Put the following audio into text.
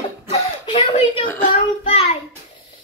É muito bom, pai.